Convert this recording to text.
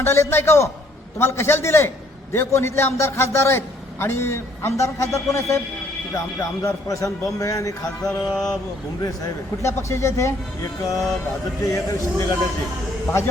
मांडायला येत नाही का हो? तुम्हाला कशाला दिलंय? जे कोण इथले आमदार खासदार आहेत आणि आमदार खासदार कोण आहे साहेब? तिथे आमचे आमदार प्रशांत बंब आहे आणि खासदार भुमरे साहेब आहे. कुठल्या पक्षाचे आहेत हे? एक भाजपचे, एक आणि शिंदे गटाचे. भाजप.